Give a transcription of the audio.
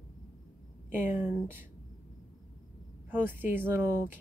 And post these little